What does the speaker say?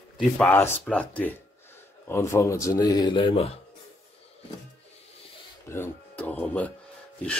Die Bassplatte. Anfangen zu neue Leimer. Ja, und da haben wir die.